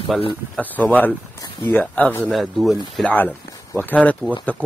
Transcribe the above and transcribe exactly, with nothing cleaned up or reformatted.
بل الصومال هي أغنى دول في العالم، وكانت وتكون.